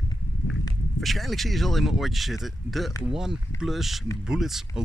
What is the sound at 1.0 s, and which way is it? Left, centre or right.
Speech, centre.